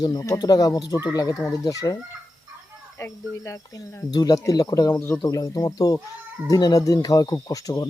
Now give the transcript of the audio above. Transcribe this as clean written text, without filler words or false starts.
জন্য কত টাকা মতো যৌতুক লাগে তোমাদের দেশে? 1-2 লাখ, 3 লাখ। 2 লাখ 3 লক্ষ টাকার মতো যৌতুক লাগে। তোমার তো দিনে না দিন খাওয়া খুব কষ্টকর।